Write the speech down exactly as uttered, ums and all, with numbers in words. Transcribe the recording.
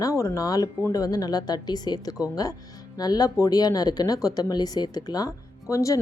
ஒரு நாலு பூண்டு வந்து நல்லா தட்டி சேர்த்துக்கோங்க. நல்லா பொடியாக நறுக்குன்னு கொத்தமல்லி சேர்த்துக்கலாம். கொஞ்சம்.